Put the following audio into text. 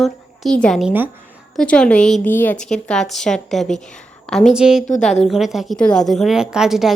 কি জানি না। তো চলো এই দিয়ে আজকের কাজ সারতে হবে। আমি যেহেতু দাদুর ঘরে থাকি, তো দাদুর ঘরের কাজটা।